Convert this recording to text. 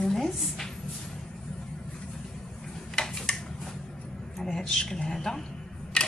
مايونيز على هذا الشكل هذا.